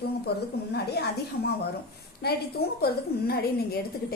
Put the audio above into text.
தூங்க போகிறதுக்கு முன்னாடி அதிகமாக வரும். நைட்டு தூங்க போகிறதுக்கு முன்னாடி நீங்கள் எடுத்துக்கிட்டே.